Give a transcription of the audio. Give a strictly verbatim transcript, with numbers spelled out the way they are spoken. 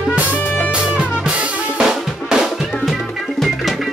(no speech)